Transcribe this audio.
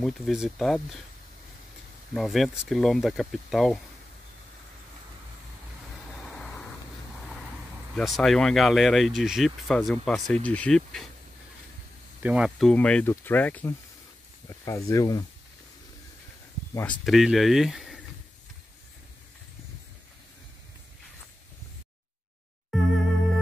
Muito visitado, 90 quilômetros da capital. Já saiu uma galera aí de Jeep, fazer um passeio de Jeep. Tem uma turma aí do trekking, vai fazer umas trilhas aí.